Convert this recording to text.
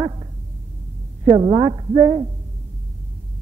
שרק זה?